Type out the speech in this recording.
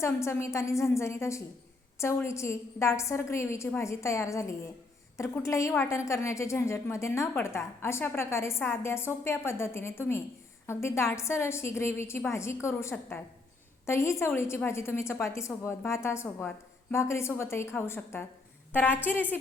चमचमीत आणि झणझणीत अशी चवळीची दाटसर ग्रेव्हीची भाजी तयार झाली आहे. तर कुठलंही वाटण करण्याच्या झंझटमध्ये न पडता अशा प्रकारे साध्या सोप्या पद्धतीने तुम्ही अगदी दाटसर अशी ग्रेव्हीची भाजी करू शकता. तर ही चवळीची भाजी तुम्ही चपातीसोबत, भातासोबत, भाकरीसोबतही खाऊ शकता. तर आजची रेसिपी.